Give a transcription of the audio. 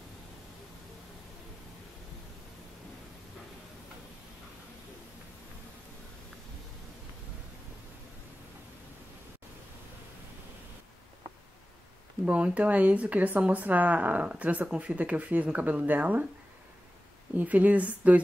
Bom, então é isso. Eu queria só mostrar a trança com fita que eu fiz no cabelo dela. E feliz